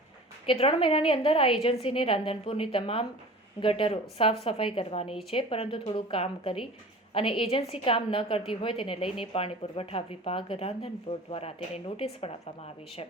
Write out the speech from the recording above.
કે 3 મહિનાની અંદર આ એજન્સીને રાધનપુરની તમામ ગટરો સાફ સફાઈ કરવાની છે, પરંતુ થોડું કામ કરી અને એજન્સી કામ ન કરતી હોય તેને લઈને પાણી પુરવઠા વિભાગ રાધનપુર દ્વારા તેને નોટિસ પણ આપવામાં આવી છે.